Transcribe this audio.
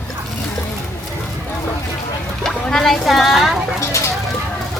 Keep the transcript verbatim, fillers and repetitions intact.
อะไรจ๊ะ